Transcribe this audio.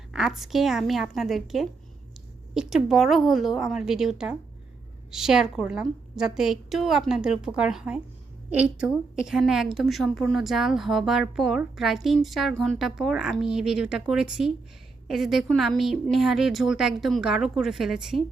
আজকে আমি আপনাদেরকে একটু বড় হলো আমার ভিডিওটা শেয়ার করলাম, যাতে একটু আপনাদের উপকার হয়। এই তো এখানে একদম সম্পূর্ণ জাল হবার পর প্রায় 3-4 ঘন্টা পর আমি এই ভিডিওটা করেছি। এই যে দেখুন, আমি নেহারির ঝোলটা একদম গাঢ় করে ফেলেছি।